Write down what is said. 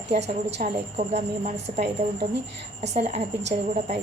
అత్యాశ కూడా చాలా ఎక్కువగా మీ మనసుపై అయితే ఉంటుంది. అసలు అనిపించదు కూడా.